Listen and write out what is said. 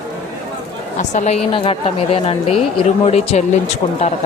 అసలైన ఘట్టం ఇదేనండి. ఇరుముడి చెల్లించుకుంటారు.